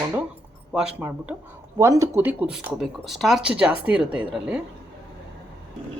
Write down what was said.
Wash ಮಾಡಿಬಿಟ್ಟು ಒಂದು ಕುದಿ ಕುದಿಸ್ಕೋಬೇಕು. ಸ್ಟಾರ್ಚ್ ಜಾಸ್ತಿ ಇರುತ್ತೆ ಇದರಲ್ಲಿ.